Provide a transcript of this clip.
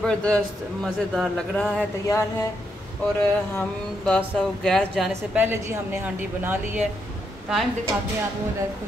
ज़बरदस्त मज़ेदार लग रहा है, तैयार है। और हम बस अब गैस जाने से पहले जी हमने हांडी बना ली है। टाइम दिखाते हैं आपको।